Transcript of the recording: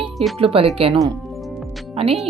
ఇట్లు పలికెను అని.